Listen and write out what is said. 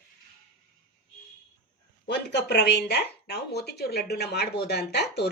1 cup ರವೆಯಿಂದ ನಾವು ಮೋತಿಚೂರ್ ಲಡ್ಡುನ ಮಾಡ್ಬೋದಾ ಅಂತ.